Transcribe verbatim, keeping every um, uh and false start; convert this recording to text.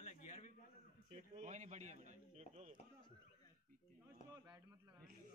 कोई नहीं, बढ़िया बढ़िया। बैट मत लगा।